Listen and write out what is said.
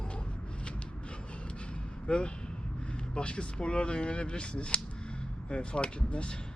Ve başka sporlara da yönelebilirsiniz. Fark etmez.